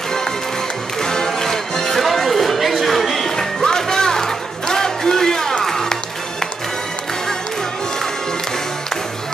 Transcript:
背番号22和田拓也。